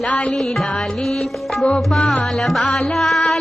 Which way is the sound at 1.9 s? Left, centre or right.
Centre.